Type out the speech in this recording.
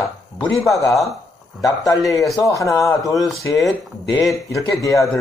므리바가 납달리에게서 하나, 둘, 셋, 넷 이렇게 네 아들을